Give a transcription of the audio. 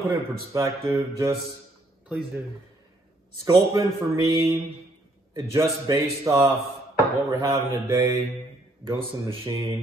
Put it in perspective, just... Please do. Sculpin for me, just based off what we're having today, Ghost in the Machine.